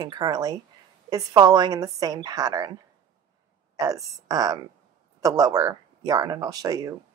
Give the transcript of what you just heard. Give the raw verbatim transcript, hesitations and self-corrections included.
Currently is following in the same pattern as um, the lower yarn, and I'll show you.